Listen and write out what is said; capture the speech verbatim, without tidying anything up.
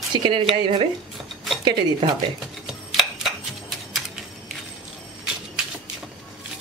চিকেনের গায়ে এভাবে কেটে দিতে হবে।